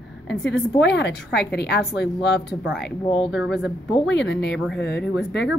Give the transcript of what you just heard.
And see, this boy had a trike that he absolutely loved to ride. Well, there was a bully in the neighborhood who was bigger,